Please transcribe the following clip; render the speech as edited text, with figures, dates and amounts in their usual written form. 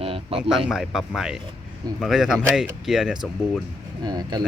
ต้องตั้งใหม่ปรับใหม่ มันก็จะทำให้เกียร์เนี่ยสมบูรณ์ กัน